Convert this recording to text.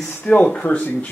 Still cursing.